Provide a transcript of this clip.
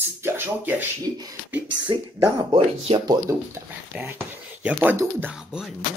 Petit cochon qui a chié, puis pissé dans le bol, il n'y a pas d'eau, tabarnak. Il n'y a pas d'eau dans le bol, man.